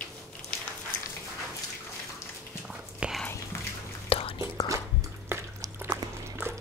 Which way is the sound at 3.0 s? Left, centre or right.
Centre.